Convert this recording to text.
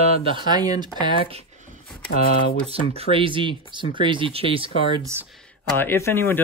The high-end pack with some crazy chase cards. If anyone does.